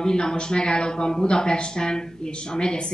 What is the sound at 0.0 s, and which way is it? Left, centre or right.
A woman's voice, centre.